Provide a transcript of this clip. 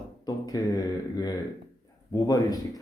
어떻게 왜 모발이식.